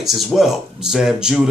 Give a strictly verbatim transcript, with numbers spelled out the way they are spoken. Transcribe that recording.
As well. Zab Judah.